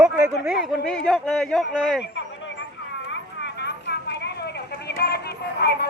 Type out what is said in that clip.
ยกเลยคุณพี่คุณพี่ยกเลยยกเลย จับไว้เลยนะคะค่ะน้ำฟังไว้ได้เลยเดี๋ยวจะมีเจ้าหน้าที่กู้ภัยมา